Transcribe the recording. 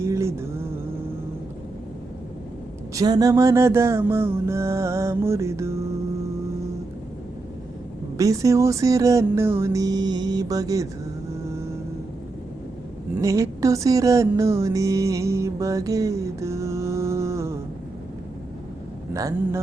ಇಳಿದು ಜನಮನದ ಮೌನ ಮುರಿದು ಬಿಸಿ ಉಸಿರನ್ನು ನೀ ಬಗೆದು ನಿಟ್ಟುಸಿರನ್ನು ನೀ ಬಗೆದು ನನ್ನ.